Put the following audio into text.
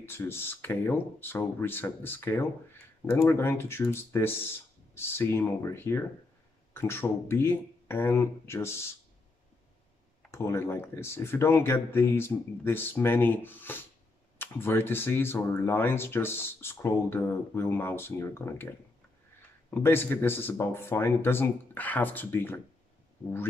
To scale, so reset the scale. Then we're going to choose this seam over here, Control B, and just pull it like this. If you don't get this many vertices or lines, just scroll the wheel mouse and you're gonna get it. And basically this is about fine. It doesn't have to be like